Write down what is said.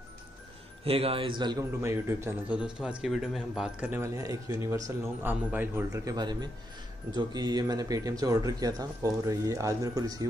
Hey guys, welcome to my YouTube channel. तो दोस्तों, आज के वीडियो में हम बात करने वाले हैं एक universal long arm mobile holder के बारे में, जो कि ये मैंने पेटीएम से ऑर्डर किया था और ये आज मेरे को रिसीव।